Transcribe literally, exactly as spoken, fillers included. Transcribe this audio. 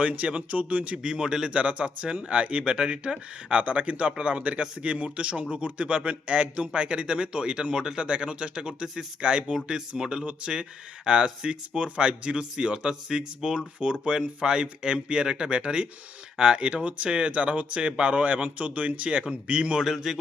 ইঞ্চি এবং চোদ্দো ইঞ্চি বি মডেলে যারা চাচ্ছেন এই ব্যাটারিটা, তারা কিন্তু আপনারা আমাদের কাছ থেকে এই মুহূর্তে সংগ্রহ করতে পারবেন একদম পাইকারি দামে। তো এটার মডেলটা দেখানোর চেষ্টা করতেছি। Sky voltage model হচ্ছে six four five zero C, অর্থাৎ six volt four point five ampere একটা ব্যাটারি। এটা হচ্ছে যারা হচ্ছে বারো এবং চোদ্দো ইঞ্চি এখন বি মডেল যেগুলো।